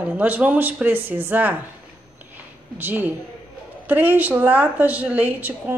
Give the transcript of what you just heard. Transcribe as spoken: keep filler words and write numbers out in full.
Olha, nós vamos precisar de três latas de leite